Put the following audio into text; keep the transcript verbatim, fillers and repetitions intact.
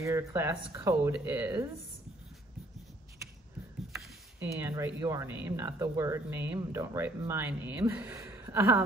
Your class code is, and write your name, not the word name. Don't write my name. Um,